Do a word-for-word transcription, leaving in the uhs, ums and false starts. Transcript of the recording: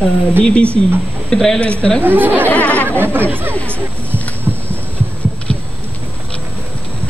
DTC trial వేస్తారా?